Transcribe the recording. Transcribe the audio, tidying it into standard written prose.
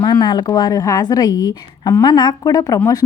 సన్మానాలకు వారు హాజరయ్యి, అమ్మ నాకు కూడా ప్రమోషన్.